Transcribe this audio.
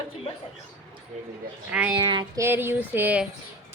અહીંયા કેરિયું છે.